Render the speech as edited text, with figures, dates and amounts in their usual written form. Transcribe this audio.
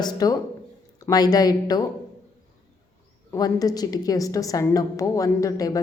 ಅಷ್ಟು ಮೈದಾ ಹಿಟ್ಟು, ಒಂದು ಚಿಟಿಕೆಯಷ್ಟು ಸಣ್ಣುಪ್ಪು, 1 ಟೇಬಲ್.